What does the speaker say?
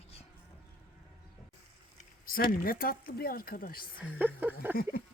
Sen ne tatlı bir arkadaşsın ya.